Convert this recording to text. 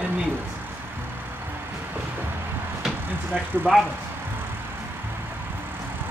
And needles. And some extra bobbins.